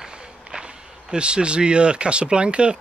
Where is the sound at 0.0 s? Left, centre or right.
Centre.